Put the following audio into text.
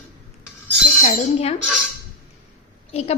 हे काढून घ्या. एका.